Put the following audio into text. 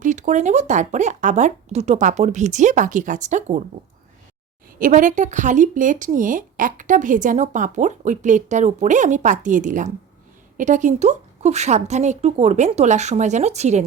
করে নেব, তারপরে আবার দুটো পাঁপড় ভিজিয়ে বাকি কাজটা করব। এবার একটা খালি প্লেট নিয়ে একটা ভেজানো পাঁপড় ওই প্লেটটার উপরে আমি পাতিয়ে দিলাম। এটা কিন্তু খুব সাবধানে একটু করবেন, তোলার সময় যেন ছিঁড়ে।